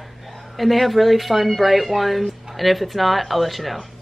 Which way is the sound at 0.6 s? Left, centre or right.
Centre.